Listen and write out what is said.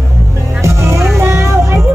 And now, I would